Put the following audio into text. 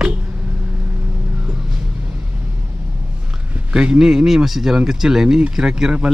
Kayak gini, ini masih jalan kecil ya. Ini kira-kira paling